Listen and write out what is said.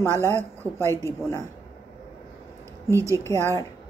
মালা খোপায় দিব না, নিজেকে আর।